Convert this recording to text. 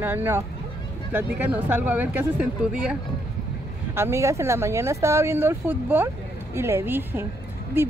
No, no. Platícanos algo, a ver qué haces en tu día. Amigas, en la mañana estaba viendo el fútbol y le dije,